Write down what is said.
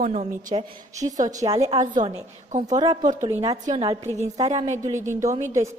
Economice și sociale a zonei. Conform raportului național privind starea mediului din 2012.